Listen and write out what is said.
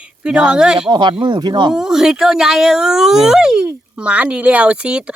พี่น้องเอ้ย เหยียบเอาหอดมือพี่น้อง โอ้ย ตัวใหญ่เอ้ย หมานอีกแล้ว สี่